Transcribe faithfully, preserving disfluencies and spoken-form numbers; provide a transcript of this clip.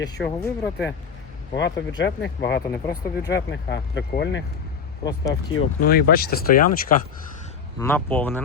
Є з чого вибрати. Багато бюджетних, багато не просто бюджетних, а прикольних просто автівок. Ну і бачите, стояночка наповнена.